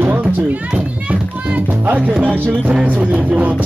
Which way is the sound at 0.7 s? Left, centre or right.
Right.